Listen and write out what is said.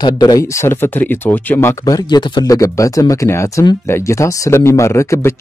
ወታደራዊ ሰልፍ ትርኢቶች ማክበር የተፈለገበት ምክንያት ለእይታ ስለሚማርክ።